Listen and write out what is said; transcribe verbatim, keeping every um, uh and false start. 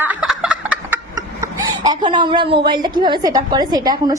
এখন আমরা মোবাইলটা কিভাবে সেট আপ করে সেটা এখনো।